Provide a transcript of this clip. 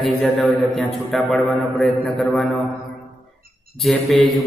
થઈ જતા હોય તો ત્યાં છૂટા પાડવાનો પ્રયત્ન કરવાનો. જે પેજ.